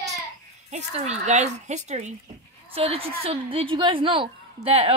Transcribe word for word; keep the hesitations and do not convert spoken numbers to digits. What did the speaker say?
History, guys, history. So did you, so did you guys know that?